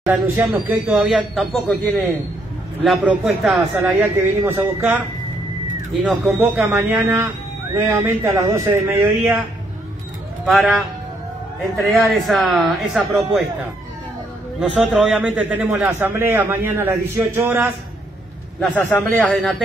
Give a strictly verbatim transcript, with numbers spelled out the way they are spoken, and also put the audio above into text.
Anunciarnos que hoy todavía tampoco tiene la propuesta salarial que vinimos a buscar y nos convoca mañana nuevamente a las doce del mediodía para entregar esa, esa propuesta. Nosotros obviamente tenemos la asamblea mañana a las dieciocho horas, las asambleas de Natel.